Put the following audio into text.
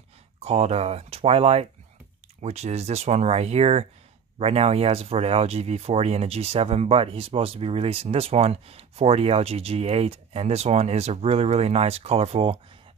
called Twilight, which is this one right here. Right now he has it for the LG V40 and the G7, but he's supposed to be releasing this one for the LG G8, and this one is a really, really nice, colorful